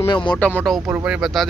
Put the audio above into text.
मैं मोटा मोटा ऊपर ऊपर ही बता।